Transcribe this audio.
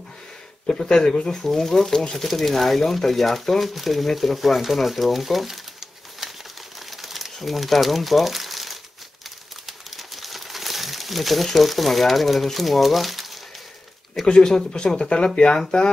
Per proteggere questo fungo con un sacchetto di nylon tagliato, consiglio di metterlo qua intorno al tronco, smontarlo un po', metterlo sotto magari in modo che non si muova, e così possiamo trattare la pianta.